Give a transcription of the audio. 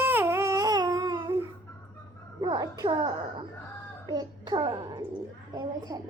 Water. Return. Return.